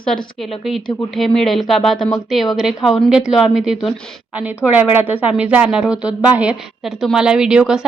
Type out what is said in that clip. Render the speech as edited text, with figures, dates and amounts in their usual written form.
Search केलं की इथे कुठे मिळेल का बा, तर मग ते वगैरे खाऊन घेतलो आम्ही तिथून आणि थोड्या वेळातच आम्ही जाणार होतो बाहेर. तर तुम्हाला व्हिडिओ कसा